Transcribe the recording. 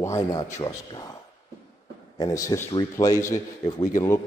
Why not trust God? And as history plays it, if we can look